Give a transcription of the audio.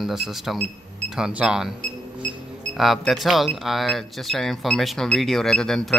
The system turns on. That's all. Just an informational video rather than throwing.